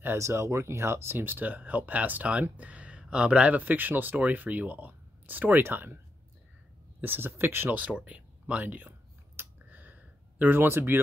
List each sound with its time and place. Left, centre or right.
0.0 s speech: right
7.0 s speech: right
7.9 s speech: centre
9.4 s a sound: right